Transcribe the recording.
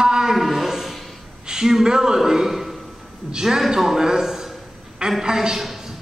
Kindness, humility, gentleness, and patience.